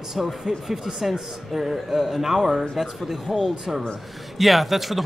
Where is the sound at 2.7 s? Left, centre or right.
Centre.